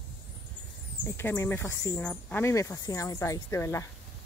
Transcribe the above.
Es que a mí me fascina, a mí me fascina mi país, de verdad.